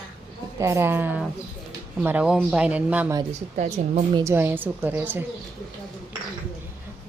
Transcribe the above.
તારા અમારા ઓમભાઈ ને મામાજી સુતા છે ને મમ્મી જો અહીંયા શું કરે છે.